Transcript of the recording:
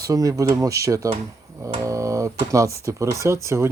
В сумі будемо ще там 15 поросят. Сьогодні.